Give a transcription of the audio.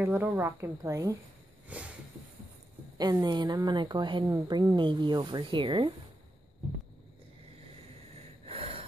Little rock and play. And then I'm going to go ahead and bring Navy over here.